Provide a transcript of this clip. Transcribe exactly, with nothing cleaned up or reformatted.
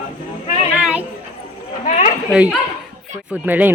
Hi. ಹೋದ್ಮೇಲೆ.